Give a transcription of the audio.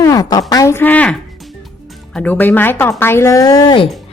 ต่อไปค่ะ มาดูใบไม้ต่อไปเลย